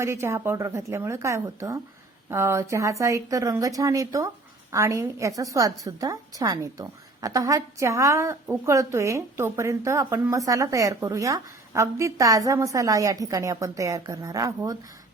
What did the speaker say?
चहा पावडर घातल्यामुळे काय होतं, चहाचा एकतर रंग छान येतो आणि याचा स्वाद सुद्धा छान येतो. आता हा चहा उकळतोय तोपर्यंत आपण मसाला तयार करूया. अगदी ताजा मसाला या ठिकाणी आपण तयार करणार आहोत.